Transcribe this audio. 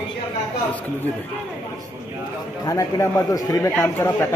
खाना पीना मत दो, फ्री में काम करो।